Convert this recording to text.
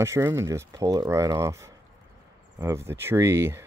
Mushroom and just pull it right off of the tree.